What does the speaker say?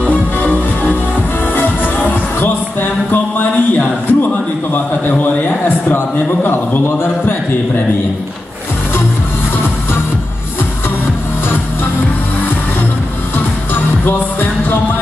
Костенко Марія, друга вікова категорія, естрадний вокал, володар третьої премії. Костенко.